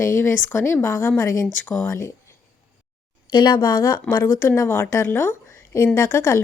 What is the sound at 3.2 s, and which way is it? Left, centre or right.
Speech, left.